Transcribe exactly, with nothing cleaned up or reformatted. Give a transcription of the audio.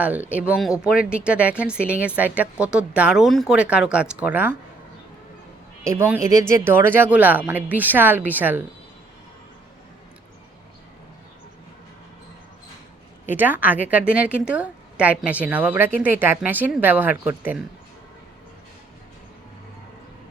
এবং ওপরের দিকটা দেখেন, সিলিংয়ের সাইডটা কত দারুণ করে কারুকাজ করা। এবং এদের যে দরজাগুলা মানে বিশাল বিশাল। এটা আগেকার দিনের কিন্তু টাইপ মেশিন, নবাবরা কিন্তু এই টাইপ মেশিন ব্যবহার করতেন।